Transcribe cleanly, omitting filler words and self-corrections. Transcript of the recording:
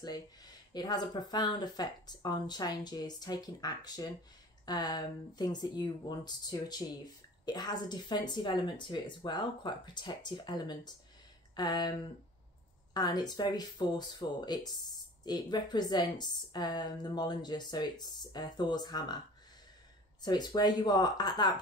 It has a profound effect on changes, taking action, things that you want to achieve. It has a defensive element to it as well, quite a protective element. And it's very forceful. It represents the Mjolnir, so it's Thor's hammer. So it's where you are at that